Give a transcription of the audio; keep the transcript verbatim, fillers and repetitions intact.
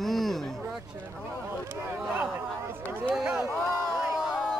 Direction.